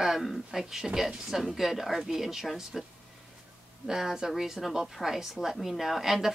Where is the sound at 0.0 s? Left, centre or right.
Centre.